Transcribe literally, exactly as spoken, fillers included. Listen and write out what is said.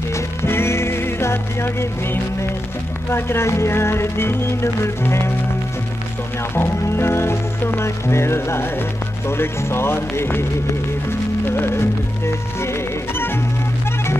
Det är tur att jag i minnet vackra Gerdi nummer fem, som jag många sommarkvällar så lycksaligt följde hem.